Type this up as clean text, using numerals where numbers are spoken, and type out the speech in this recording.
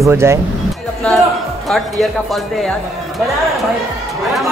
हो जाए। अपना थर्ड ईयर का फर्स्ट डे यार, मजा आ रहा है भाई।